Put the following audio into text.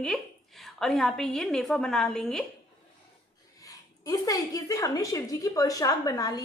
और यहाँ पे ये नेफा बना लेंगे। इस तरीके से हमने शिव जी की पोशाक बना ली।